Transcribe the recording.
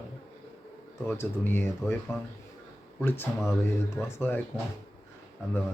துவைச்ச துணியை துவைப்பாங்க, புளிச்ச மாவே தோசை ஆக்குவோம். அந்த.